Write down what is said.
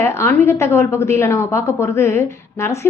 ஆன்மீக தகவல் பகுதியில் நம்ம பார்க்க போகிறது நரசிம்ம.